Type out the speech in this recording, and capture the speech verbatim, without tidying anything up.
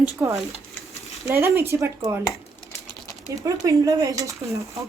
ఉంచుకోవాలి లేదా మిక్సీ పట్టుకోవాలి. ఇప్పుడు పిండిలో వేసేసుకుందాం.